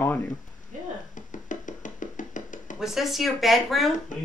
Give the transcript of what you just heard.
On you. Yeah. Was this your bedroom?